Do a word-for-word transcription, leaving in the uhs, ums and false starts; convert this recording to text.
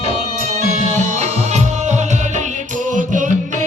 తల్లడిల్లిపోతుంది.